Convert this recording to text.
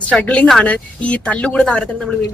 Struggling ആണ്. ഈ തല്ലുകൂടുന്നവരെ തന്നെ നമ്മൾ വീണ്ടും.